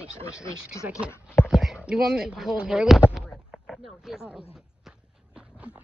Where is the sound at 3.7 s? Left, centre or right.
Centre.